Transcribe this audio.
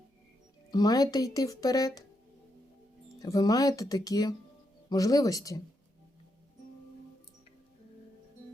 Маєте йти вперед. Ви маєте такі можливості.